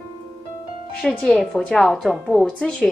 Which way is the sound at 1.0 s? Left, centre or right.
Centre.